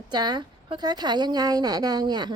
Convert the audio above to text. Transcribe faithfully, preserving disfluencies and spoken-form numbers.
จ๊ะพ่อค้าขายยังไงแหนแดงเนี่ย?